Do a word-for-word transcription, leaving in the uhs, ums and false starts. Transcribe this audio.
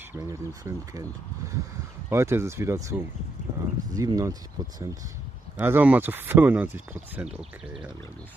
Wenn ihr den Film kennt. Heute ist es wieder zu ja, siebenundneunzig Prozent, ja, sagen wir mal zu fünfundneunzig Prozent okay. Also das